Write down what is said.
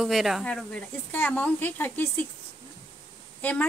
Aloe vera. इसका amount है 36 ml।